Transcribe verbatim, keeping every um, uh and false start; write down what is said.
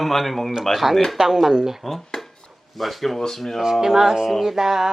만에 먹는데 맛있네. 간이 딱 맞네. 어? 맛있게 먹었습니다. 맛있게 먹었습니다.